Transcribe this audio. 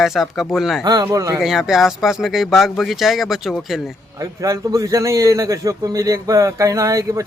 ऐसा आपका बोलना है? हाँ, बोलना। ठीक है, यहाँ पे आसपास में कहीं बाग बगीचा है क्या बच्चों को खेलने? अभी फिलहाल तो बगीचा नहीं है। नगर सेवक को मिले एक कहना है कि।